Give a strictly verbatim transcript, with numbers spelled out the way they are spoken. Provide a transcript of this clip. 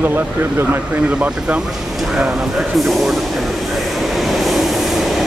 The left here because my train is about to come and I'm fixing to board the train.